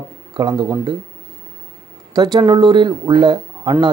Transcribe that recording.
கலந்து கொண்டு தச்சநல்லூரில் உள்ள அண்ணா.